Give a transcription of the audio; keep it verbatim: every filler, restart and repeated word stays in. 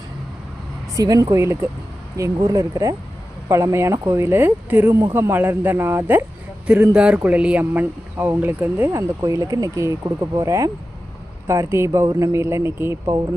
சிவன் கோயிலுக்கு, எங்கள் ஊரில் இருக்கிற பழமையான கோயில் திருமுக மலர்ந்தநாதர் திருந்தார்குழலி அம்மன், அவங்களுக்கு வந்து அந்த கோயிலுக்கு இன்றைக்கி கொடுக்க போகிறேன். கார்த்திகை பௌர்ணமியில் இன்றைக்கி பௌர்ணமி.